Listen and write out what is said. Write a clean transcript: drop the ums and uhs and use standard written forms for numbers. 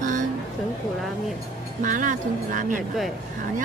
豚骨拉面，麻辣豚骨拉面。对。好，你。